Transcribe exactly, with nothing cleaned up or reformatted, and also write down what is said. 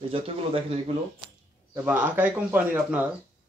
এই যতগুলো দেখেন এগুলো, এবং আকাই কোম্পানির আপনার।